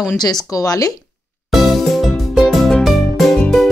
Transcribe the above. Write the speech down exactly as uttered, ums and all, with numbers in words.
ఉంచేసుకోవాలి.